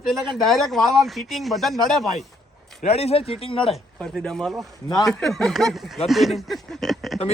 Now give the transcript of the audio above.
પેલા direct વાળવામાં cheating બધા નડે ભાઈ. રેડી છે? ચીટિંગ નડે. ફરતી દમાલો. ના, નથી નહીં. તમે.